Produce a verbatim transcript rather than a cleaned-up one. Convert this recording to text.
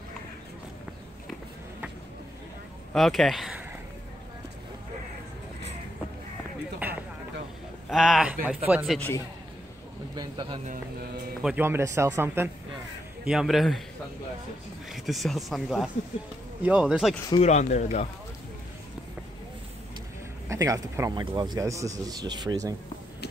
Okay. Dito ka, ikaw. Ah, my foot's itchy. Magbenta ka ng uh, What, you want me to sell something? Yeah. You want me to, sunglasses. To sell sunglasses? Yo, there's like food on there though. I think I have to put on my gloves, guys. This is just freezing.